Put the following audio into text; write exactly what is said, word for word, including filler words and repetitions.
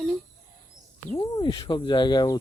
ওই সব জায়গায়।